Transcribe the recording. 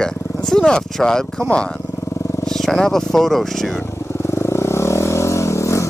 Okay, that's enough, Tribe. Come on. Just trying to have a photo shoot.